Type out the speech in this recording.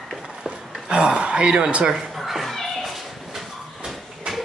How you doing, sir?